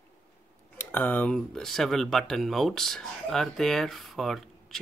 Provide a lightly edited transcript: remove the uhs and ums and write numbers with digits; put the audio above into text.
Several button modes are there for